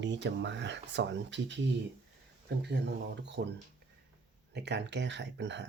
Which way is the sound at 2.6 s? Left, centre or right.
Right.